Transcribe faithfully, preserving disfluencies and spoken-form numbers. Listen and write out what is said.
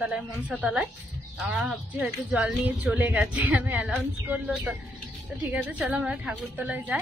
তলায়, মনসাতলায়। আমরা ভাবছি হয়তো জল নিয়ে চলে গেছে, কেন অ্যানাউন্স করলো তো। তো ঠিক আছে, চলো আমরা ঠাকুরতলায় যাই।